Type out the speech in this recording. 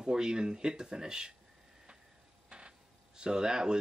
Before you even hit the finish. So that was.